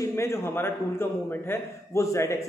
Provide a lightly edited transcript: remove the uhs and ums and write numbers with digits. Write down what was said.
में जो हमारा टूल का मूवमेंट है वो Z axis.